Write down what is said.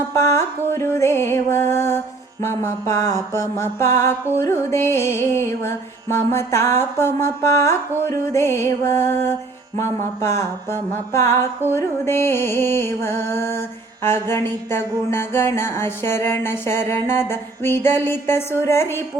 ಪಾಕುರು ದೇವ, ಮಮ ಪಾಪಮಪಾಕುರು ದೇವ, ಮಮ ತಾಪಮಪಾಕುರು ದೇವ, ಮಮ ಪಾಪಮಪಾಕುರು ದೇವ. ಅಗಣಿತ ಗುಣಗಣ ಅಶರಣ ಶರಣದ ವಿದಲಿತ ಸುರರಿಪು.